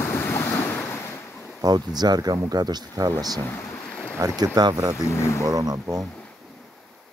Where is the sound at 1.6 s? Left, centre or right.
Right.